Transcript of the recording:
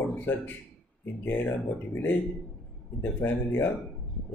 And search in Jayarambati village in the family of